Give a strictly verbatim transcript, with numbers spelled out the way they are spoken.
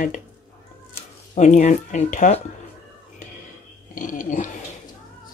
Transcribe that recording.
Add onion on top and.